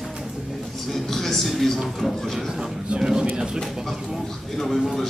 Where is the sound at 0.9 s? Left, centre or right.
Centre.